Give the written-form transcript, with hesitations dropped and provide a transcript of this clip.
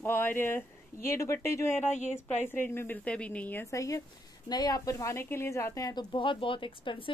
और ये दुपट्टे जो है ना, ये इस प्राइस रेंज में मिलते भी नहीं है, सही है। नए आप बनवाने के लिए जाते हैं तो बहुत बहुत एक्सपेंसिव।